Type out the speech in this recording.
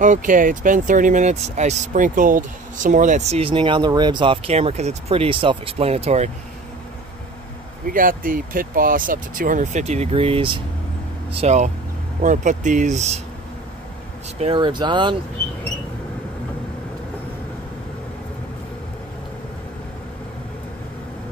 Okay, it's been 30 minutes. I sprinkled some more of that seasoning on the ribs off camera because it's pretty self-explanatory. We got the Pit Boss up to 250 degrees. So we're gonna put these spare ribs on.